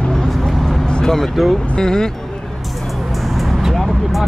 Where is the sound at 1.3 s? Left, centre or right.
Centre.